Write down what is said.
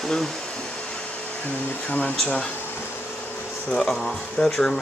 Blue. And then you come into the bedroom.